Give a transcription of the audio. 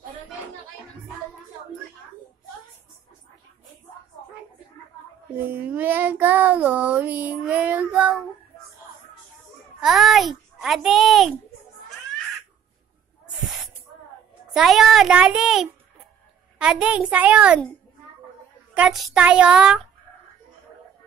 We will go, go, we will go. Ay! Ading! Sayon, Daddy! Ading, sayon! Catch tayo!